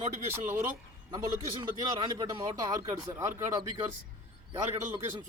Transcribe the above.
நோட்டிஃபிகேஷனில் வரும். நம்ம லொக்கேஷன் பார்த்தீங்கன்னா ராணிப்பேட்டை மாவட்டம் ஆற்காடு சார். ஆற்காடு அபிகார்ஸ். யார் கேட்டாலும் லொக்கேஷன்.